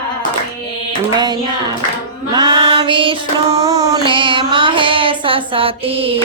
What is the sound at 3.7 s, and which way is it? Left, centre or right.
Child singing, centre.